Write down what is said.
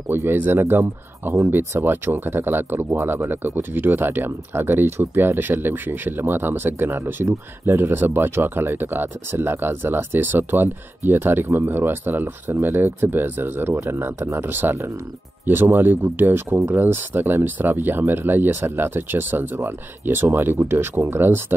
እንደቆዩ አይዘነጋም። አሁን ቤተሰባቸውን ከተቀላቀሉ በኋላ በለቀቁት ቪዲዮ ታዲያ ሀገሬ ኢትዮጵያ ለሸለምሽኝ ሽልማት አመሰግናለሁ ሲሉ ለደረሰባቸው አካላዊ ጥቃት ስላቅ አዘል አስተያየት ሰጥቷል። የታሪክ መምህሩ ያስተላለፉትን መልእክት በዝርዝር ወደ እናንተ እናደርሳለን። የሶማሌ ጉዳዮች ኮንግረስ ጠቅላይ ሚኒስትር አብይ አህመድ ላይ የሰላ ትችት ሰንዝሯል። የሶማሌ ጉዳዮች ኮንግረስ።